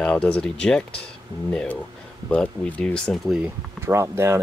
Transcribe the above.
Now, does it eject? No. But we do simply drop down.